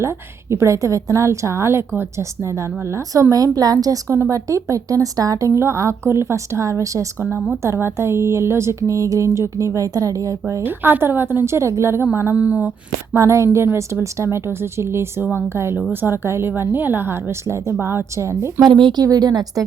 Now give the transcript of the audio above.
ఇప్పుడైతే విత్తనాలు చాలా ఎక్కువ వచ్చేస్తున్నాయి దానివల్ల. సో మేము ప్లాన్ చేసుకున్న బట్టి పెట్టిన స్టార్టింగ్లో ఆకుకూరలు ఫస్ట్ హార్వెస్ట్ చేసుకున్నాము. తర్వాత ఈ ఎల్లో జుక్ని, గ్రీన్ జుక్ని ఇవి అయితే రెడీ అయిపోయాయి. ఆ తర్వాత నుంచి రెగ్యులర్గా మనము మన Indian vegetables, tomatoes, chillies, వంకాయలు, సొరకాయలు ఇవన్నీ అలా హార్వెస్ట్లు అయితే బాగా వచ్చాయండి. మరి మీకు ఈ వీడియో నచ్చితే